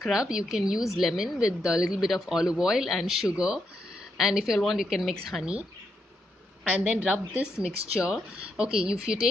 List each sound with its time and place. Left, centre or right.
0.0 s a woman's voice: centre
6.8 s a woman's voice: centre